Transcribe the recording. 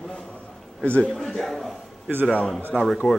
Is it? Is it, Alan? It's not recording.